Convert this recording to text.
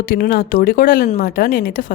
తిను నా తోడికోడలన్నమాట. నేనైతే.